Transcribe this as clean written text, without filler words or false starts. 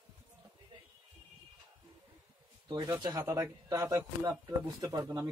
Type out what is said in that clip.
তো এটা হচ্ছে হাতাটা, একটা হাতা খুললে আপনারা বুঝতে পারবেন। আমি